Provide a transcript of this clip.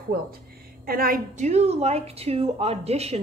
Quilt. And I do like to audition.